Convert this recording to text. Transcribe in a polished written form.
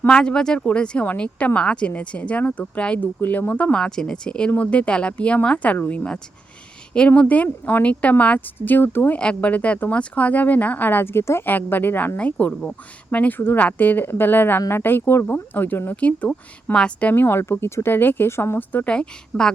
মাছ বাজার করেছে, অনেকটা মাছ এনেছে জানো তো, প্রায় 2 কিলো মতো মাছ এনেছে। এর মধ্যে তেলাপিয়া মাছ আর রুই মাছ। এর মধ্যে অনেকটা মাছ, যেহেতু একবারে তো এত মাছ খাওয়া যাবে না, আর আজকে তো একবারে রান্নাই করব, মানে শুধু রাতের বেলা রান্নাটাই করব, ওই জন্য কিন্তু মাছটা আমি অল্প কিছুটা রেখে সমস্তটাই ভাগ।